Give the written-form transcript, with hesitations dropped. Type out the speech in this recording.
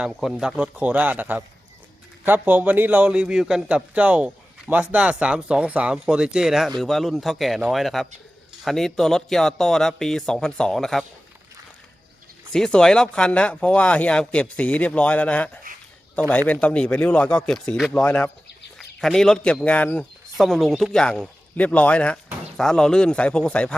คนรักรถโคราชนะครับ ครับผมวันนี้เรารีวิวกันกับเจ้า Mazda 323 Protege นะฮะหรือว่ารุ่นเถ้าแก่น้อยนะครับ คันนี้ตัวรถเกียร์ออโต้นะปี 2002 นะครับ สีสวยรอบคันนะฮะเพราะว่าเฮียอาร์มเก็บสีเรียบร้อยแล้วนะฮะ ตรงไหนเป็นตำหนิเป็นริ้วรอยก็เก็บสีเรียบร้อยนะครับ คันนี้รถเก็บงานซ่อมบำรุงทุกอย่างเรียบร้อยนะฮะสารหล่อลื่นสายพงสายพ